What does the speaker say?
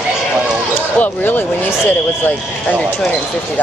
Well, really, when you said it was like under $250.